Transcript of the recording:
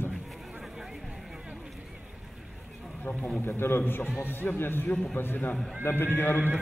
Je reprends mon catalogue sur France Sire, bien sûr, pour passer d'un pédigré à l'autre.